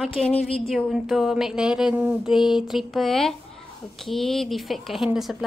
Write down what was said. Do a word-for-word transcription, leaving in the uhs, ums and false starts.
Okey, ini video untuk McLaren Day Tripper eh. Okey, defect kat handle sebelah.